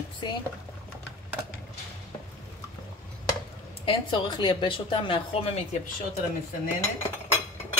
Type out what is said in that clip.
אין צורך לייבש אותן, מהחום הן מתייבשות על המסננת.